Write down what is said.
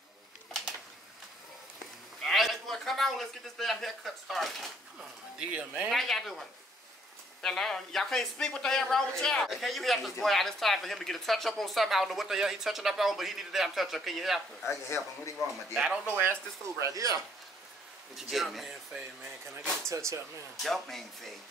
All right, boy, come on. Let's get this damn haircut started. Come on, my dear, man. How y'all doing? Hello? Y'all can't speak. What the hell wrong with y'all? Can you help this boy out? It's time for him to get a touch-up on something. I don't know what the hell he touching up on, but he need a damn touch-up. Can you help him? I can help him. What do you want, my dear? I don't know. Ask this fool right here. What you getting, man? Jump man fade, man. Can I get a touch-up, man? Jump man fade.